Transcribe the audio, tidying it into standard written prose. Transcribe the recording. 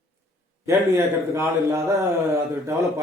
கேள்வி கேட்கறதுக்கு ஆள் இல்லாத அது டெவலப்.